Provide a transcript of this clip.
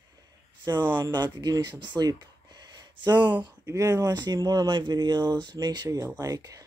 So I'm about to give me some sleep. So if you guys want to see more of my videos, make sure you like,